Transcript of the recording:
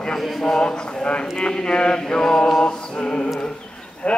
Niemieckie i niebiosy.